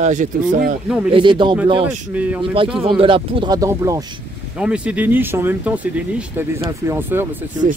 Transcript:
Et tout ça. Oui, non, mais Et des dents blanches. Il paraît qu'ils vendent de la poudre à dents blanches. Non, mais c'est des niches, en même temps, c'est des niches. T'as des influenceurs, mais ça c'est autre.